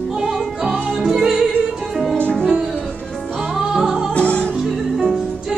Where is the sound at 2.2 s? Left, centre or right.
Centre.